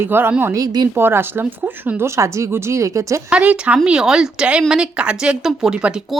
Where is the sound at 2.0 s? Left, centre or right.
Right.